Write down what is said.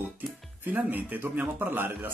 Finalmente torniamo a parlare della